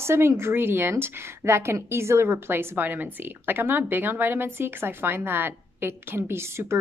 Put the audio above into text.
Ingredient that can easily replace vitamin C. Like, I'm not big on vitamin C because I find that it can be super